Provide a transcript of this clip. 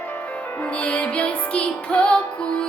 Niebiański pokój.